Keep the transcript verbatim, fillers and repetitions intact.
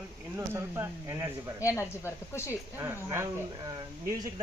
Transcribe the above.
ಇನ್ನೂ ಸ್ವಲ್ಪ ಎನರ್ಜಿ ಬರುತ್ತೆ. ಎನರ್ಜಿ ಬರುತ್ತೆ, ಖುಷಿ. ಹಾ, ನಾವು ಮ್ಯೂಸಿಕ್.